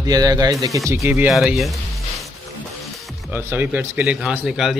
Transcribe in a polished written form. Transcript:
दिया जाएगा। गाइस देखिए चिकी भी आ रही है और सभी पेट्स के लिए घास निकाल दिया।